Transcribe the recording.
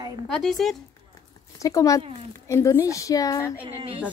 What is it? Saya Indonesia.